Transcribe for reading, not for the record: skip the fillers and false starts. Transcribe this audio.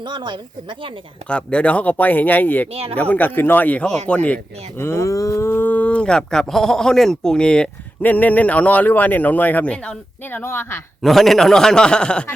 นอหน่อยมันขึ้นมาแทนเลยจ้ะ ครับเดี๋ยวเขาก็ปล่อยให้ใหญ่อีก แม่น เดี๋ยวเพิ่นก็ขึ้นนออีกเขาก็ก้นอีก แม่น อืมครับครับเขาเน้นปลูกนี่เน้นเอานอหรือว่าเน้นเอาหน่วยครับนี่ เน้นเอานอค่ะ เนาะเน้นเอานอเนาะ